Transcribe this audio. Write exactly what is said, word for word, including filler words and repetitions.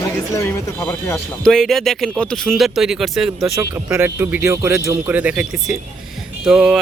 গেছিলাম, এই মাত্র খাবার খেয়ে আসলাম। তো এইটা দেখেন কত সুন্দর তৈরি করছে দর্শক, আপনারা একটু ভিডিও করে জুম করে দেখাইতেছি। তো।